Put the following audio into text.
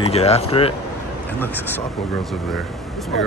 Get after it. And look, the softball girls over there.